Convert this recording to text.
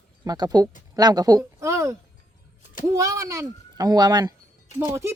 หมากกะพุกล่ามกะพุก เออ หัวมันนั่น เอาหัวมัน หมอที่